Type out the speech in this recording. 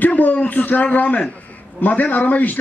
Tüm bu olumsuzluklara rağmen maden arama işleri